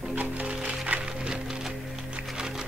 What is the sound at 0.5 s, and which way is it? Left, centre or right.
Music, right.